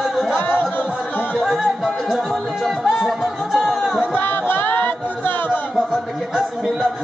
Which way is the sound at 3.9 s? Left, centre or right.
Left.